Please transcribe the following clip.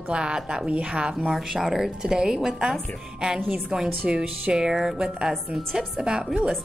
Glad that we have Mark Schauder today with us, and he's going to share with us some tips about real estate.